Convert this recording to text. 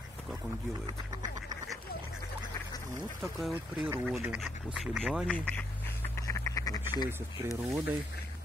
Как он делает. Вот такая вот природа. После бани общайся с природой.